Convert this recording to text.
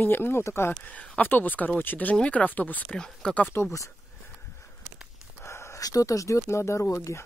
Ну, такая автобус, короче, даже не микроавтобус, прям как автобус. Что-то ждет на дороге.